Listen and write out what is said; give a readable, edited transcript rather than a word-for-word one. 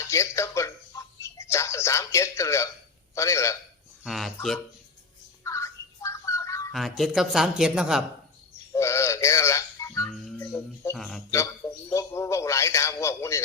7 กับ 37 กันแหละ ตอนนี้แหละ 57 57 กับ 37 เนาะครับ เออ แค่นั้นละ 57 ครับ ผมบ่เว้าหลายนะ พวกนี้